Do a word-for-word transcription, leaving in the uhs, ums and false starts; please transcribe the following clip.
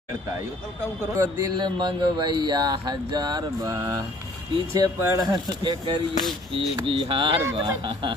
करता है मतलब काम करो। दिल मंगवैया हजार बा, पीछे पड़ल एकर यूपी बिहार बा।